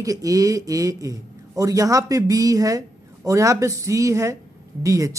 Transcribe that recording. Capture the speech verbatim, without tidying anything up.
ठीक है, ए ए ए, और यहाँ पे बी है और यहाँ पे सी है, डी है।